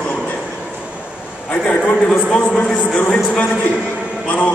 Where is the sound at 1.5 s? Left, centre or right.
Left.